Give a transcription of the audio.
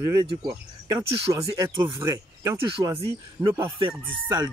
Je vais dire quoi? Quand tu choisis être vrai, quand tu choisis ne pas faire du sale.